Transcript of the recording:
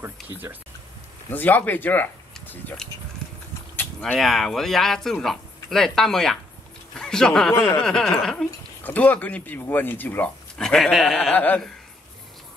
蹄筋儿。那是羊拐筋儿，蹄筋儿。哎呀，我的牙还皱上，来大磨牙。小过来。可多跟你比不过，你记不着。